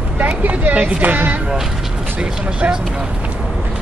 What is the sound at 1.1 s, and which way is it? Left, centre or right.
Speech, right.